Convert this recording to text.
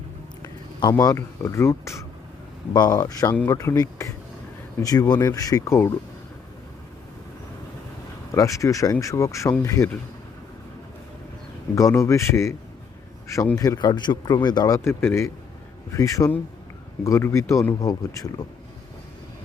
আমার রুট বা সাংগঠনিক জীবনের শিকড় রাষ্ট্রীয় স্বয়ংসেবক সংঘের গণবেশে সংঘের কার্যক্রমে দাঁড়াতে পেরে ভীষণ গর্বিত অনুভব হচ্ছিল।